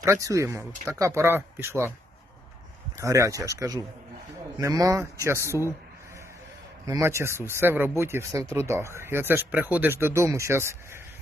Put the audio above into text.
Працюємо. Така пора пішла. Гаряча, я ж кажу. Нема часу. Нема часу. Все в роботі, все в трудах. І оце ж приходиш додому, зараз.